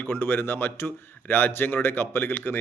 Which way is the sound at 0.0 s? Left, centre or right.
Left.